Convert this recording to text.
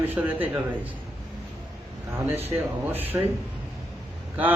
মিশরেতে এটা রয়েছে, তাহলে সে অবশ্যই।